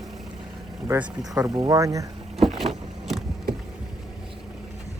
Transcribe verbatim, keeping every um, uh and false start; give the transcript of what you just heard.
Без підфарбування.